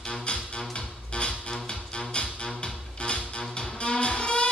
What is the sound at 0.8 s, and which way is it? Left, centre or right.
Music, left.